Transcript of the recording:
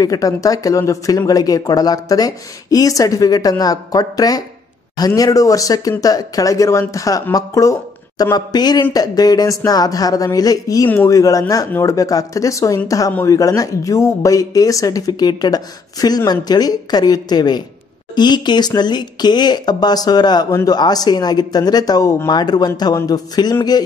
ಅಂತ ಕೆಲವೊಂದು ಫಿಲ್ಮ್ಗಳಿಗೆ ಕೊಡಲಾಗ್ತದೆ. ಈ ಸರ್ಟಿಫಿಕೇಟನ್ನು ಕೊಟ್ಟರೆ 12 ವರ್ಷಕ್ಕಿಂತ ಕೆಳಗಿರುವಂತಹ ಮಕ್ಕಳು ತಮ್ಮ ಪೇರೆಂಟ್ ಗೈಡೆನ್ಸ್ನ ಆಧಾರದ ಮೇಲೆ ಈ ಮೂವಿಗಳನ್ನು ನೋಡಬೇಕಾಗ್ತದೆ. ಸೊ ಇಂತಹ ಮೂವಿಗಳನ್ನು U/A certificated film ಅಂತೇಳಿ ಕರೆಯುತ್ತೇವೆ. ಈ ಕೇಸ್ನಲ್ಲಿ ಕೆ ಅಬ್ಬಾಸ್ ಅವರ ಒಂದು ಆಸೆ ಏನಾಗಿತ್ತಂದರೆ, ತಾವು ಮಾಡಿರುವಂತಹ ಒಂದು ಫಿಲ್ಮ್ಗೆ.